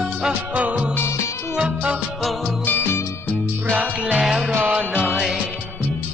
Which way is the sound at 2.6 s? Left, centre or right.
Left.